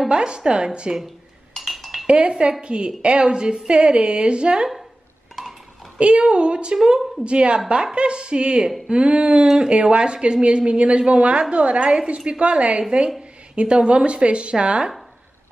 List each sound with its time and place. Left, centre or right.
0.1 s a woman's voice: right
1.6 s dishes: centre
2.2 s a woman's voice: right
5.4 s a sound: centre
5.9 s a woman's voice: right
12.3 s a woman's voice: right